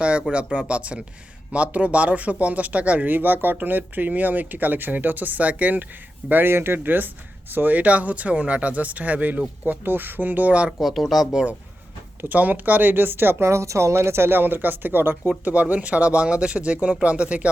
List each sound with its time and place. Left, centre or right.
0.0 s speech: right
6.4 s speech: right
6.7 s speech: right
9.6 s speech: right
10.7 s speech: centre
12.3 s speech: right
13.9 s speech: right
15.3 s speech: right